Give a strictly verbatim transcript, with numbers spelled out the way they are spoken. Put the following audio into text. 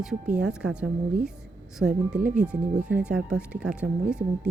কিছু পেঁয়াজ, কাঁচামরিচ সয়াবিন তেলে ভেজে নিব। এখানে চার পাঁচটি কাঁচামরিচ এবং।